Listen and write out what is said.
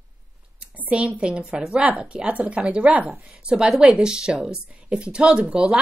Same thing in front of Rava. Ki ata l'kamei de Rava. So by the way, this shows if he told him, go.